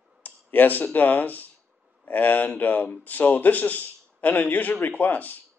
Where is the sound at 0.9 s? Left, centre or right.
Left.